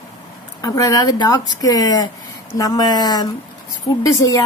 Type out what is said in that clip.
அப்புறம் ஏதாவது டாக்ஸ்க்கு நம்ம ஃபுட்டு செய்ய.